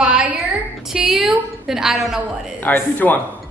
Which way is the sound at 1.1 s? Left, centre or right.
Centre.